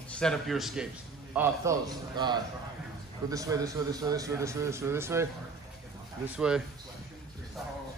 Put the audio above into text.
Set up your escapes. Fellas, go this way, this way, this way, this way, this way, this way, this way, this way.